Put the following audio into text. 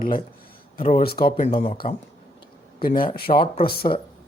Reverse copy ഉണ്ടോ നോക്കാം. പിന്നെ ഷോർട്ട് പ്രസ്.